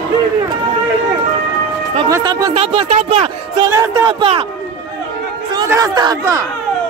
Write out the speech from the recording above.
Stampa, stampa, stampa, stampa! Sono della stampa! Sono della stampa!